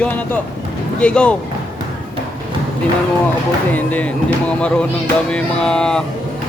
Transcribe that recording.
Na to. Sige, go. Tingnan mo mga kabosing, hindi mga marunong, dami mga.